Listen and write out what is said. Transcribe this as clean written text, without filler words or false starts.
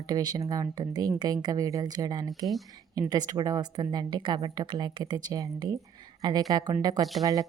మోటివేషన్గా ఉంటుంది. ఇంకా ఇంకా వీడియోలు చేయడానికి ఇంట్రెస్ట్ కూడా వస్తుందండి. కాబట్టి ఒక లైక్ అయితే చేయండి. అదే కాకుండా కొత్త వాళ్ళ.